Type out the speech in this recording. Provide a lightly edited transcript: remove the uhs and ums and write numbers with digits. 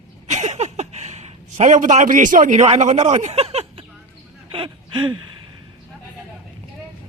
Sabi ko, punta kayo posisyon, iniwanan ko na ron.